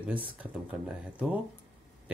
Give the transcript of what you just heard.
बस ख़त्म करना है तो।